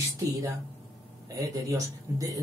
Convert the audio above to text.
Ira de Dios.